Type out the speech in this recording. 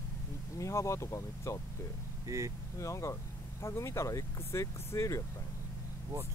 身幅とかめっちゃあって。でなんかタグ見たら XXL やったんや。うわ。